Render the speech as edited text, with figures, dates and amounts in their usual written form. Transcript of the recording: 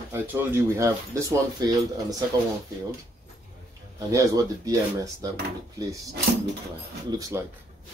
I told you we have this one failed and the second one failed. And here's what the BMS that we replaced looks like.